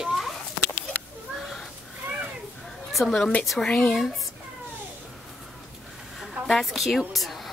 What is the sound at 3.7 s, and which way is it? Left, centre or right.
Speech, left.